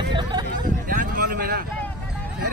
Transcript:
Dance मालूम है ना?